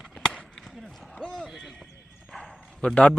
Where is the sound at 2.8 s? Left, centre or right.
Left.